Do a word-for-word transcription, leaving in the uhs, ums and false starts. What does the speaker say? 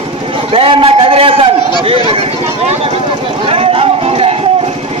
பேனா கதிரேசன்.